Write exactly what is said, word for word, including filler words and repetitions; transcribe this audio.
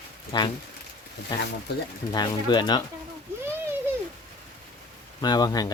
ทาง ทางมันเปื้อน ทางมันเปื้อนเนาะ มาบางหัน.